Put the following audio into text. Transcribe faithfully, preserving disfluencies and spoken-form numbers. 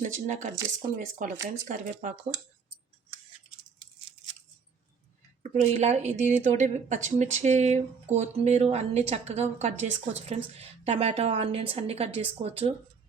చిన్న చిన్న కట్ చేసుకొని వేసుకోవాలి ఫ్రెండ్స్ కరివేపాకు. ఇప్పుడు ఇలా దీనితోటి పచ్చిమిర్చి, కొత్తిమీర అన్నీ చక్కగా కట్ చేసుకోవచ్చు friends. Tomato, onions అన్నీ కట్ చేసుకోవచ్చు.